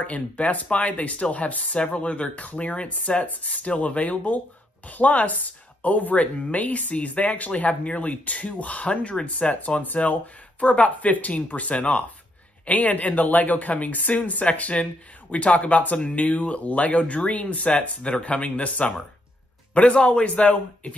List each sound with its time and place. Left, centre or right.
0.0 s a man's voice: left